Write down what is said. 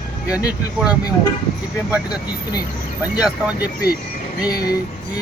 ఇవన్నిటిని కూడా మేము సిపిఎం పార్టీగా తీసుకుని పనిచేస్తామని చెప్పి మీ ఈ.